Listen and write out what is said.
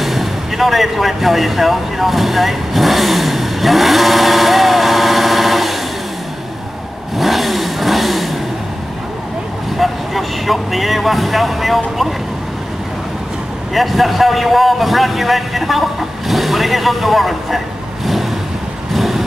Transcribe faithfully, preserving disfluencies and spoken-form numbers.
You're not here to enjoy yourselves, you know what I'm saying? That's just shut the earwax out of my old look. Yes, that's how you warm a brand new engine up, but it is under warranty.